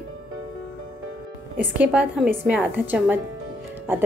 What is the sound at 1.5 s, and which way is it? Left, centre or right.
A woman's voice, centre.